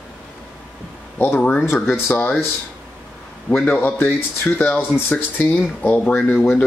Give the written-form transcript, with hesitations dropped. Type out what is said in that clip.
All the rooms are good size. Window updates 2016, all brand new windows.